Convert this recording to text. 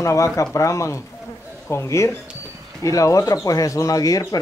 Una vaca Brahman con Gir y la otra pues es una Gir, pero